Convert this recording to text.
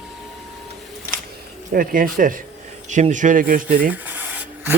Evet gençler. Şimdi şöyle göstereyim. Bu